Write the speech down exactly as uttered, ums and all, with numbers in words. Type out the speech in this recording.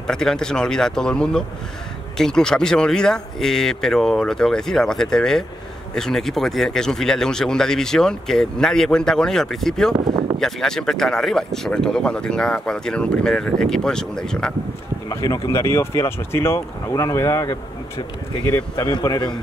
Prácticamente se nos olvida a todo el mundo, que incluso a mí se me olvida, eh, pero lo tengo que decir, Albacete B es un equipo que, tiene, que es un filial de una segunda división, que nadie cuenta con ellos al principio y al final siempre están arriba, y sobre todo cuando, tenga, cuando tienen un primer equipo en segunda división A. Imagino que un Darío fiel a su estilo, con alguna novedad que, que quiere también poner en